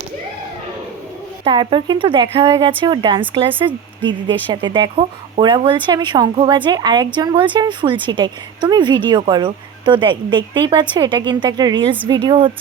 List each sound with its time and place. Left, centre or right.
1.5 s speech: centre